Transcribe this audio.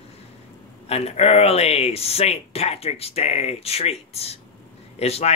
An early St. Patrick's Day treat. It's like